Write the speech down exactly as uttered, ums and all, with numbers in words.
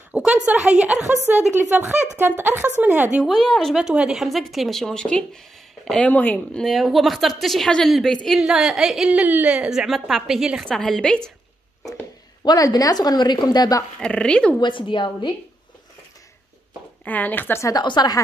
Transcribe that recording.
وكانت صراحة هي ارخص، هذيك اللي فيها الخيط كانت ارخص من هذه. هو يا عجبته هذه حمزة، قلت لي ماشي مشكل. مهم آه، هو ما اختار حتى شي حاجة للبيت الا الا زعما ال tapis هي اللي اختارها للبيت. voilà البنات، وغنوريكم دابا الريدوات ديالي. أنا اخترت هذا وصراحة.